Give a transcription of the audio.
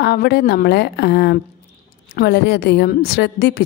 അവിടെ നമ്മളെ വളരെയധികം.